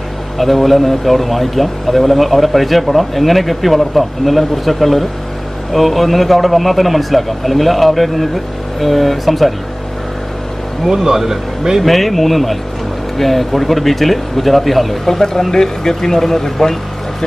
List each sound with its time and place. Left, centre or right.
0.4 s speech: centre
10.9 s speech: centre
11.8 s speech: centre